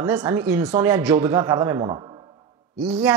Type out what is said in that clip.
Нест, ҳамин инсон як ҷодугар карда мемонад. Як.